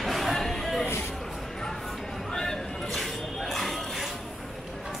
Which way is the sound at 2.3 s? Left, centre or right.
Centre.